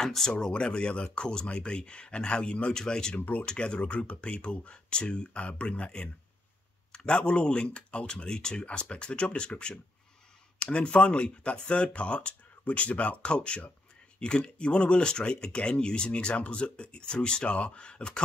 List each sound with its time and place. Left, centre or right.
0.0 s speech: centre
0.3 s speech: left
7.1 s speech: left